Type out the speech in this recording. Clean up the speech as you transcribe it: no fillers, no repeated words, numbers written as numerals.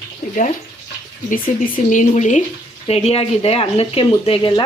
ಈಗ ಬಿಸಿ ಬಿಸಿ ಮೀನು ಹುಳಿ ರೆಡಿಯಾಗಿದೆ. ಅನ್ನಕ್ಕೆ ಮುದ್ದೆಗೆಲ್ಲ.